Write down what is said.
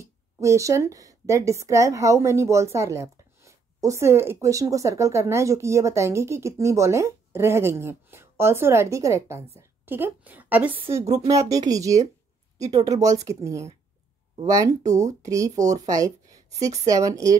Equation that describe how many balls are left. उस equation को circle करना है जो कि ये बताएंगे कि कितनी बॉलें रह गई हैं। Also write the correct answer. ठीक है, अब इस ग्रुप में आप देख लीजिए कि टोटल बॉल्स कितनी हैं। 1 2 3 4 5 6 7 8।